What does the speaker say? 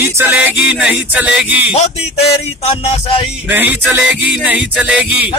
नहीं चलेगी, नहीं चलेगी। मोदी तेरी तानाशाही नहीं चलेगी, नहीं चलेगी।